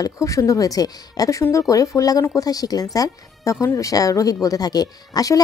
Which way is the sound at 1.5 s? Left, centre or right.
Left.